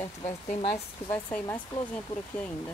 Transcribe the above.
Tem mais que vai sair mais florzinha por aqui ainda.